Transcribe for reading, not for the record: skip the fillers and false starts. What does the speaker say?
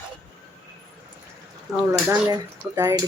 அவ்வளோதாங்க, கூட்டு ஆகிடுச்சு.